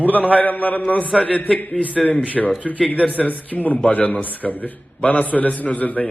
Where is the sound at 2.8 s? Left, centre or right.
Left.